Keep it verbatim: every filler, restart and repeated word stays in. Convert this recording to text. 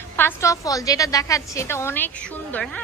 First of all যেটা দেখাচ্ছি, এটা অনেক সুন্দর, হ্যাঁ।